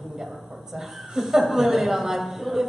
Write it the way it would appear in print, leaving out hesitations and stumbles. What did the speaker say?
Can get reports out of Illuminate Online. If